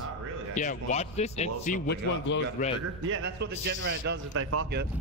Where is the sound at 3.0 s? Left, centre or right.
Right.